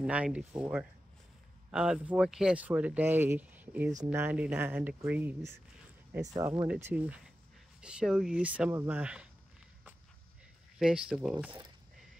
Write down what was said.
94. The forecast for today is 99 degrees. And so I wanted to show you some of my vegetables.